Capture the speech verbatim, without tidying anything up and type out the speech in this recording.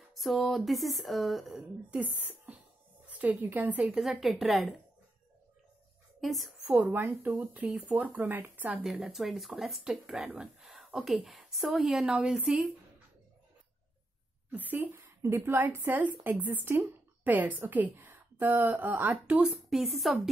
So this is uh, this state, you can say it is a tetrad. Means four, one, two, three, four chromatids are there. That's why it is called as tetrad one. Okay, so here now we'll see, see diploid cells exist in pairs. Okay, the uh, are two pieces of